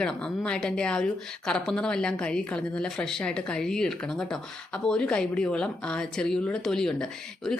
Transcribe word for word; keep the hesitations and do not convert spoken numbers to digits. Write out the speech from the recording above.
നന്നായിട്ട് എന്റെ ആ ഒരു കറുപ്പ് നിറമെല്ലാം കഴുകി കളഞ്ഞ് നല്ല ഫ്രഷായിട്ട് കഴുകി എടുക്കണം കേട്ടോ. അപ്പോൾ ഒരു കൈപിടിയോളം ചെറിയുള്ളിയുടെ തൊലിയുണ്ട്. ഒരു.